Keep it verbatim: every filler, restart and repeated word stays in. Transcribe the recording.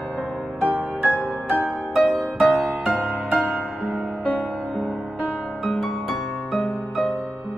(no speech)